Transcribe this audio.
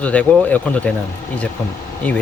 되고 에어컨도 되는 이 제품, 이.